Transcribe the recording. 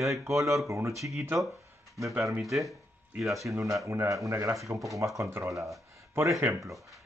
De color con uno chiquito me permite ir haciendo una gráfica un poco más controlada. Por ejemplo,